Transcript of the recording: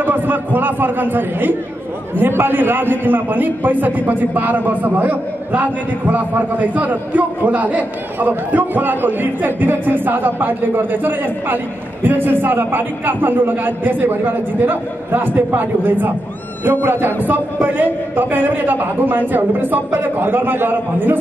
वर्षमा खोला फर्कन्छ है। नेपाली राजनीतिमा पनि 65 पछि 12 वर्ष भयो राजनीतिक खोला फर्कँदैछ र त्यो खोलाले अब त्यो खोलाको लिड चाहिँ विवेकशील साझा पार्टीले गर्दैछ र यसपालि विवेकशील साझा पार्टी काठमाडौँ लगायत देशैभरिबाट जितेर राष्ट्रिय पार्टी हुँदैछ। यो कुरा चाहिँ हामी सबैले, तपाईँले पनि यता भएको मान्छेहरूले पनि सबैले घर घरमा गएर भनिदिनुहोस्।